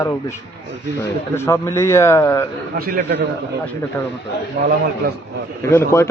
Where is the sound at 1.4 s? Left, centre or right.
Centre.